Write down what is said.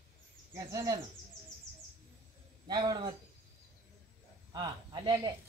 ಕೆಲಸನೇನು ಮ್ಯಾಗ ಮತ್ತೆ. ಹಾಂ, ಅಲ್ಲೇ ಅಲ್ಲೇ.